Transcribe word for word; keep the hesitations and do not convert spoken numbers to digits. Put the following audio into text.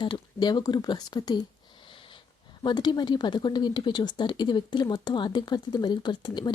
దేవగురు బృహస్పతి మొదటి మరియు పదకొండవ ఇంటిపై చూస్తారు. ఇది వ్యక్తుల మొత్తం ఆర్థిక పరిస్థితి మెరుగుపరుస్తుంది.